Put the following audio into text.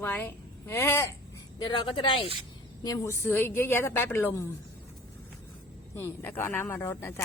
ไว้เอ๊ะเดี๋ยวเราก็จะได้ เนียมหูเสืออีกเยอะแยะถ้าแป๊ะเป็นลม นี่ แล้วก็เอาน้ำมารดนะจ๊ะ